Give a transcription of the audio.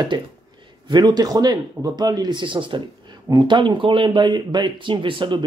La terre. Velo techonen, on ne doit pas les laisser s'installer.